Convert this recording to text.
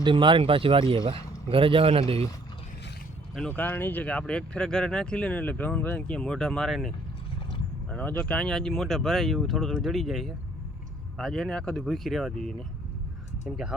મારીને પાછી વારી આવ્યા, ઘરે જવા ના દેવી. એનું કારણ એ છે કે આપણે એક ફેરા ઘરે નાખી લે ને એટલે ભેહું ભેહું ક્યાંય મોઢા મારે નહીં. અને જો કે અહીંયા હજી મોઢા ભરાય એવું થોડું થોડું જડી જાય છે. આજે એને આખો દી ભૂખી રહેવા દેવી ને, કેમ કે.